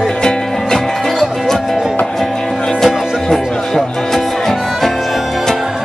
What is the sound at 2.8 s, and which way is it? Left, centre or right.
Music, centre.